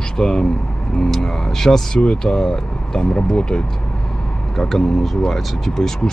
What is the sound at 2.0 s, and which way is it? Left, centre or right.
Speech, left.